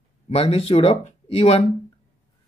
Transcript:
Magnitude of E1.